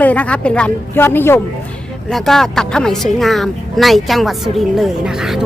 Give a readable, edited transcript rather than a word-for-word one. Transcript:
เลยนะคะ เป็นร้านยอดนิยม แล้วก็ตัดผ้าไหมสวยงามในจังหวัดสุรินทร์เลยนะคะ